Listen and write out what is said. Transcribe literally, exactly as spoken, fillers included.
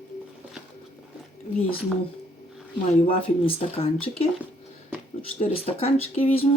Візьму, маю вафельні стаканчики. Чотири стаканчики візьму.